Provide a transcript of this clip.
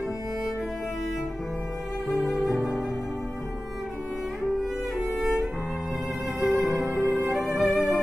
(no speech)